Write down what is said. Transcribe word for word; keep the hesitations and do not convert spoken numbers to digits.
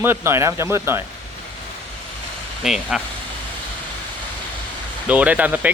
มืดหน่อยนะมันจะมืดหน่อย นี่อ่ะ ดูได้ตามสเปค